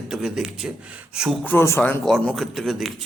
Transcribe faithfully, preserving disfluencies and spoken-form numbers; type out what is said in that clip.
দেখছে, শুক্র স্বয়ং কর্মক্ষেত্রকে দেখছে।